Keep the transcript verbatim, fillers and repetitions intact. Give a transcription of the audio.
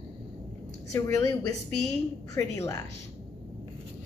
It's a really wispy, pretty lash.